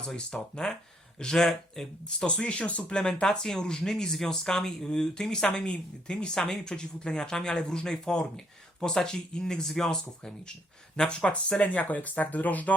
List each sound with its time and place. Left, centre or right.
0.5 s speech: centre; by 3.0 s left
3.0 s speech: centre
11.7 s speech: left